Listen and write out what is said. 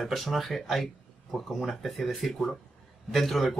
Del personaje hay pues como una especie de círculo dentro del